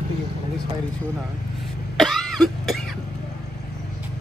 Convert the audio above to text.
Phunugwi sai ri suna.